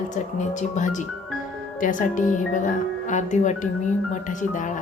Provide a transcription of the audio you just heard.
चटणीची भाजी. त्यासाठी हे बघा, अर्धी वाटी मी मठाची डाळ.